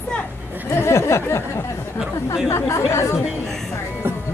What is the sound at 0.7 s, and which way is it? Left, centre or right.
A woman's voice, left.